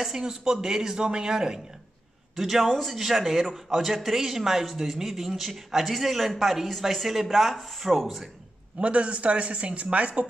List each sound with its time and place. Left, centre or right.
0.0 s a woman's voice: centre
2.3 s a man's voice: centre
8.7 s speech: right